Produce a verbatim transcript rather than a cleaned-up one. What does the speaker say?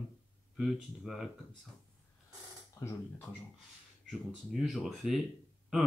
Petite vague comme ça. Très joli, maître Jean. Je continue, je refais.